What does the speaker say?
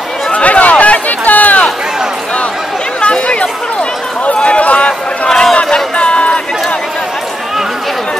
할 수 있다, 할 수 있다. 힘 마술 옆으로. 잘했다, 잘했다. 괜찮아, 괜찮아.